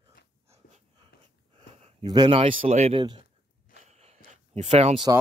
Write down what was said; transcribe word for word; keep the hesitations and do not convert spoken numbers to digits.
You've been isolated. You found solace.